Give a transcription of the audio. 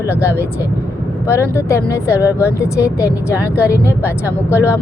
લગાવે છે, પરંતુ તેમને સર્વર બંધ છે તેની જાણ કરીને પાછા મોકલવામાં.